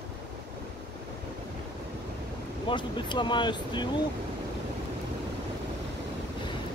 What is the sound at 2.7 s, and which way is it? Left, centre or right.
Speech, centre.